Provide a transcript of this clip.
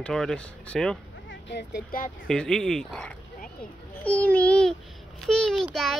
Tortoise. See him? He's eat. See me, Daddy.